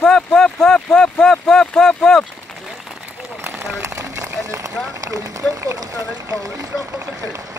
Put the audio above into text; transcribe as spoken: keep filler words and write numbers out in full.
Hop, hop, hop, hop, hop, hop, hop, hop. En het jaar door die tentoonstelling van Lisa van der Geest.